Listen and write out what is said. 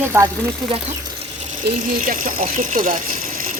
গাছগুলো একটু দেখা। এই যে এটা একটা অশ্বত্থ গাছ।